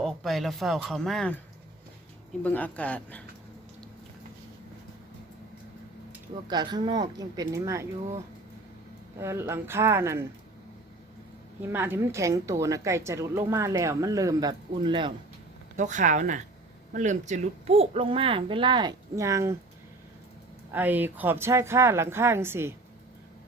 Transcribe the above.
ออกไปแล้วเฝ้าเขามา นี่เบิ่งอากาศ ดูอากาศข้างนอกยังเป็นหิมะอยู่ แต่หลังคานั่น หิมะที่มันแข็งตัวนะใกล้จะหลุดลงมาแล้ว มันเริ่มแบบอุ่นแล้ว ขาวๆน่ะ มันเริ่มจะหลุดปุ๊ลงมา เวลาย่าง ไอ้ขอบชายคาหลังคาจั่งซี้